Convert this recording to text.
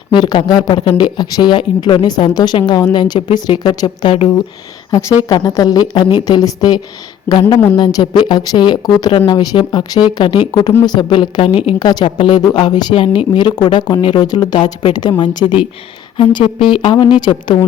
మీరు కంగారు పడకండి, అక్షయ ఇంట్లోనే సంతోషంగా ఉంది అని చెప్పి శ్రీకర్ చెప్తాడు. అక్షయ్ కన్నతల్లి అని తెలిస్తే గండం ఉందని చెప్పి అక్షయ్ కూతురన్న విషయం అక్షయ్ కానీ కుటుంబ సభ్యులకు కానీ ఇంకా చెప్పలేదు. ఆ విషయాన్ని మీరు కూడా కొన్ని రోజులు దాచిపెడితే మంచిది అని చెప్పి అవన్నీ చెప్తూ.